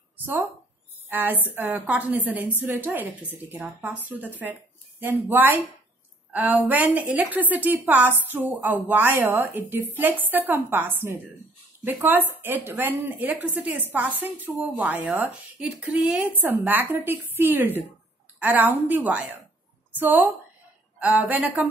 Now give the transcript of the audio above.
So, as cotton is an insulator, electricity cannot pass through the thread. Then why? When electricity passes through a wire, it deflects the compass needle. Because when electricity is passing through a wire, it creates a magnetic field around the wire. So, when a